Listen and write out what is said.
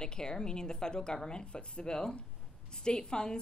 Medicare, meaning the federal government foots the bill. State funds.